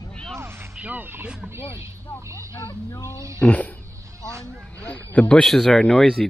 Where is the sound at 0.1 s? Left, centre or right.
Centre.